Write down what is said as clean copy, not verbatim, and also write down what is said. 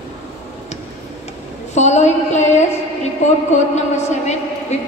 Following players report court number 7.